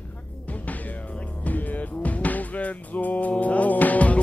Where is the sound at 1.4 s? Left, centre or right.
Left.